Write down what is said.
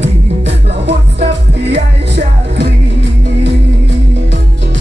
La bun snem phi ïai shakri.